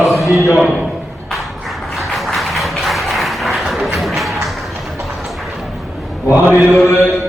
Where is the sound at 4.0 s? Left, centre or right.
Centre.